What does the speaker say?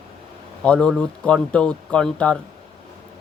অনল উৎকণ্ঠ উৎকণ্ঠার।